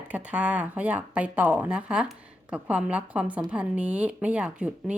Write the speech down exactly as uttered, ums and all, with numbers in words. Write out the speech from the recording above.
คทาเขาอยากไปต่อนะคะ กับความรักความสัมพันธ์นี้ไม่อยากหยุดนิ่ง